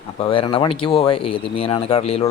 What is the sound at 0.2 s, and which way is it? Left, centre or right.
Speech, centre.